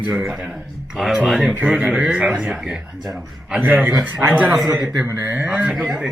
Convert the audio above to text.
가려놔야지. 좋은 아유, 아니요, 결과를 보여줘야지. 자랑스럽게. 아니야, 안 자랑스러워. 안 네, 이건 안 자랑스럽기 때문에. 아, 가격대.